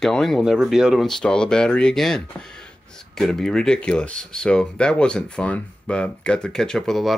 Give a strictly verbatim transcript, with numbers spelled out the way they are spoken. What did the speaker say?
Going, we'll never be able to install a battery again. It's gonna be ridiculous. So that wasn't fun, but got to catch up with a lot.